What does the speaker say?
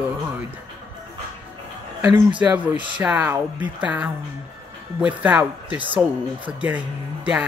And whosoever shall be found without the soul for getting down.